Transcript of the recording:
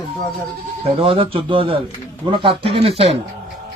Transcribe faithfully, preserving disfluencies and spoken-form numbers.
তেরো হাজার, চোদ্দ হাজার। এগুলো কার থেকে নিছেন?